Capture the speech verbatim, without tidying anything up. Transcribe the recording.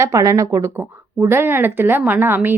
பலனை கொடுக்கும். உடல் நலத்தில் மன அமைதி.